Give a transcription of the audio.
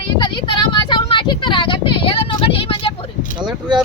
ఇట్లా తీస్తారా? మా షాపులు మాకు ఇస్తారా? గంతే, ఏదన్నా ఒకటి చేయమని చెప్పు. కలెక్టర్ గారు.